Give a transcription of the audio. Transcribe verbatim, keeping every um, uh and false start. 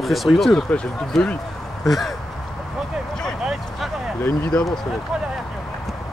Sur YouTube. J'ai le double de lui. Il a une vie d'avance, le mec.